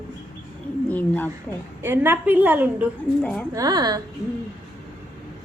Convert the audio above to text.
ನಿನ್ನಪ್ಪೆ. ಎನ್ನ ಪಿಲ್ಲಲುಂಡು. ಅಂದ. ಹಾ.